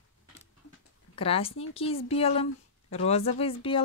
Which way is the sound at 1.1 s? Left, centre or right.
Centre.